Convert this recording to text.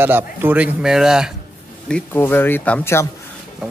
Đạp Touring Mera Discovery 800.